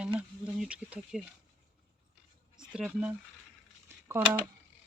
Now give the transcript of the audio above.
Doniczki takie z drewna, kora.